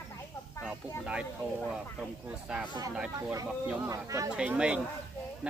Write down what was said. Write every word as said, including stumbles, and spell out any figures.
ឪពុកម្ដាយធម៌ក្រុមគ្រួសារឪពុកម្ដាយធម៌របស់ខ្ញុំគាត់ឆេងមេង។